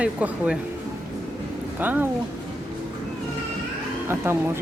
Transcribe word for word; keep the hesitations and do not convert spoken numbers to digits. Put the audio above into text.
Кохве. Каву. А там може.